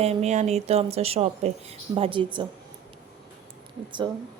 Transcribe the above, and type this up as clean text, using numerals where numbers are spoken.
आमी आनी तो आमचो शॉप आहे भाजीचो.